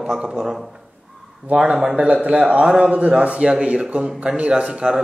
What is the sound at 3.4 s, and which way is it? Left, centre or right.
A man's voice, right.